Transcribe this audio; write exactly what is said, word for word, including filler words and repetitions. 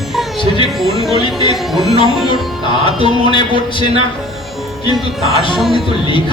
সে যে কোন গলিতে কোন নম্বর তা তো মনে পড়ছে না, কিন্তু তার সঙ্গে তো লেখা।